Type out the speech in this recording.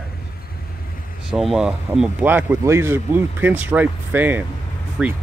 So I'm a black with lasers blue pinstripe fan freak.